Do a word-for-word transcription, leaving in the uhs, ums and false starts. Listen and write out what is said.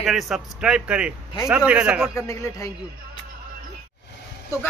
करें, सब्सक्राइब करें, सब देखा जाएगा। सपोर्ट करने के लिए thank you. तो।